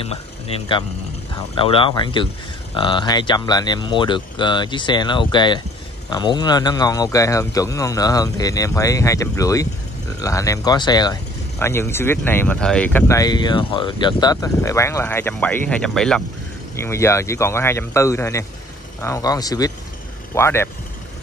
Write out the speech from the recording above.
Anh em cầm đâu đó khoảng chừng 200 là anh em mua được chiếc xe nó ok rồi. Mà muốn nó ngon ok hơn, chuẩn ngon nữa hơn thì anh em phải 250 là anh em có xe rồi. Ở những Civic này mà thời cách đây hồi đợt Tết phải bán là 270, 275, nhưng bây giờ chỉ còn có 240 thôi anh em. Đó, có con Civic quá đẹp.